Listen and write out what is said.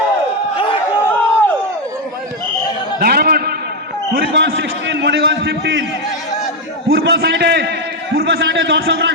দারুণ। কুড়িগঞ্জ 16, মণিগঞ্জ 15। পূর্ব সাইডে দর্শকরা।